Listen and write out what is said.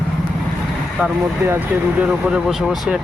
তার মধ্যে আজকে রোডের ওপরে বসে বসে।